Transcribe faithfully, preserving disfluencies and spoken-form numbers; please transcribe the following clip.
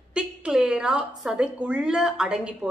திக் லேயரா சதைக்குள்ள அடங்கி.